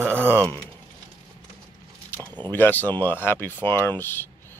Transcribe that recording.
We got some Happy Farms.